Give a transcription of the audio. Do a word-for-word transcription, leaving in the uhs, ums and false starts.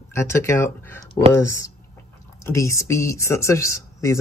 I took out was the speed sensors. These